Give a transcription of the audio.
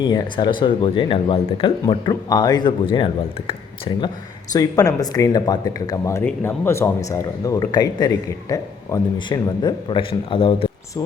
சரஸ்வதி பூஜை நல்வாழ்த்துக்கள் மற்றும் ஆயுத பூஜை நல்வாழ்த்துக்கள். சரிங்களா? ஸோ இப்போ நம்ம ஸ்க்ரீனில் பார்த்துட்டு இருக்க மாதிரி நம்ம சுவாமி சார் வந்து ஒரு கைத்தறி கிட்ட அந்த மிஷின் வந்து ப்ரொடக்ஷன், அதாவது ஸோ.